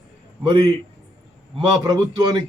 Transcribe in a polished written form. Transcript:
మరి మా ప్రభుత్వానికి.